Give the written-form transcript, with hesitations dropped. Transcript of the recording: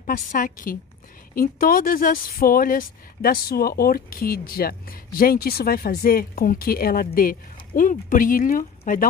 Passar aqui em todas as folhas da sua orquídea. Gente, isso vai fazer com que ela dê um brilho, vai dar